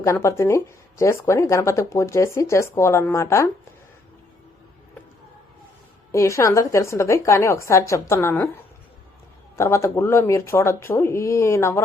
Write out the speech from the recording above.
గణపతిని చేసుకొని గణపతికి పూజ చేసి చేసుకోవాలన్నమాట. ఈ విషయం అందరికీ తెలిసి ఉంటుంది, కానీ ఒకసారి చెప్తున్నాను. తర్వాత గుళ్ళో మీరు చూడొచ్చు, ఈ.